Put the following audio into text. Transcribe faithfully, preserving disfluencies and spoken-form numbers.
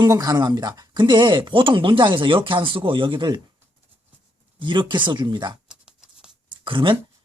건 가능합니다. 근데 보통 문장에서 이렇게 안 쓰고 여기를 이렇게 써줍니다. 그러면.